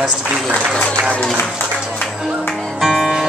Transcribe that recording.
Nice to be here. Thanks for having me.